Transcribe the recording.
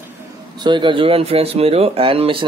So ఇక్కడ చూడండి friends, మీరు యానిమేషన్.